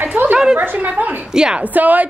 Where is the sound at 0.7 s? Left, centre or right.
Right.